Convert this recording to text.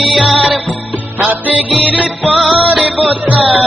আর হাতে গিরি পর্বত।